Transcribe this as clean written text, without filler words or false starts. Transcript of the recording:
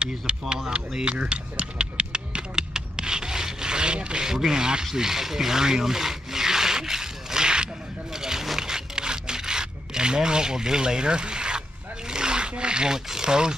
These to fall out later. We're gonna actually bury them. And then what we'll do later, we'll expose.